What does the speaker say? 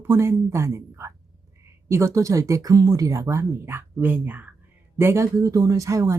보낸다는 것. 이것도 절대 금물이라고 합니다. 왜냐? 내가 그 돈을 사용하는